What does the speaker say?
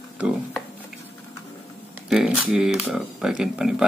Tuh. Oke, di bagian depan.